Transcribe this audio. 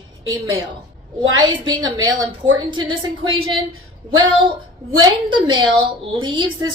A male. Why is being a male important in this equation? Well, when the male leaves his